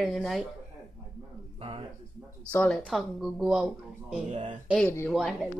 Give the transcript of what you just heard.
Tonight. Alright. So all that talking go out and edit watch that.